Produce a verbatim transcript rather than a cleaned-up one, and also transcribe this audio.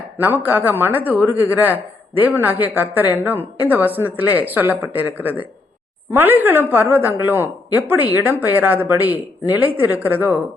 நமக்காக மனது உருகுகிற தேவனாகிய கர்த்தர் என்றும் இந்த வசனத்திலே சொல்லப்பட்டிருக்கிறது. மலைகளும் பர்வதங்களும் எப்படி இடம் பெயராதபடி நிலைத்திருக்கிறதோ.